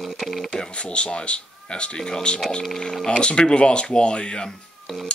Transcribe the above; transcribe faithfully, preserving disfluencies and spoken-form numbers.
We have a full-size S D card slot. Uh, some people have asked why um,